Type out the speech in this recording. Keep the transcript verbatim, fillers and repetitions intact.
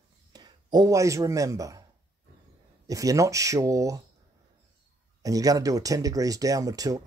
Always remember, if you're not sure and you're gonna do a ten degrees downward tilt